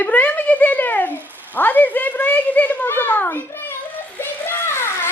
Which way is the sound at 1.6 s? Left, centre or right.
Left.